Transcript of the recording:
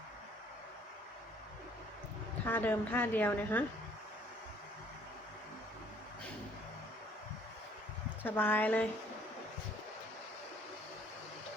ท่าเดิมท่าเดียวเนี่ยฮะ สบายเลย